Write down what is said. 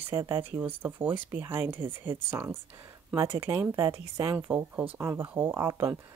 Said that he was the voice behind his hit songs. Mathe claimed that he sang vocals on the whole album.